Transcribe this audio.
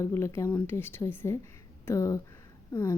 কেমন টেস্ট হয়েছে। তো।